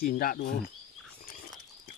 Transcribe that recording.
Tsis nra dua.